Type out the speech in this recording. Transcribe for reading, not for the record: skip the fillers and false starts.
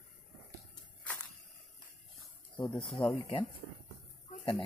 So this is how you can connect.